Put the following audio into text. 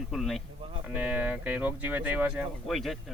બિલકુલ નહીં. અને કઈ રોગ જીવાત આવ્યા છે આમાં? કોઈ જાતના.